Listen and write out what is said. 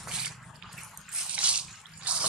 (no speech)